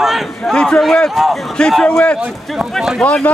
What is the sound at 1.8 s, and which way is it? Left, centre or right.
Speech, centre.